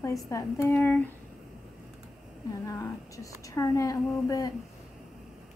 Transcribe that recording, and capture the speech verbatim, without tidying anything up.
Place that there and uh, just turn it a little bit.